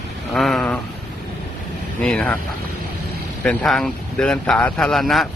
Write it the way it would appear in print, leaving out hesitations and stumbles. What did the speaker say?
นี่นะฮะ เป็นทางเดินสาธารณะ